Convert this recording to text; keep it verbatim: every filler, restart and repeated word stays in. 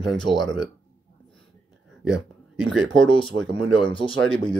Turning Soul out of it. Yeah. He can create portals like Mundo and Soul Society, but he